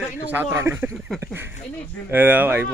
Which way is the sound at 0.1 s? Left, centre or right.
Right.